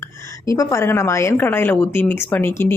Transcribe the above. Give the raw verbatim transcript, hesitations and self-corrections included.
இப்போ பாருங்கள், நம்ம அயன் கடாயில் ஊற்றி மிக்ஸ் பண்ணி கிண்டி.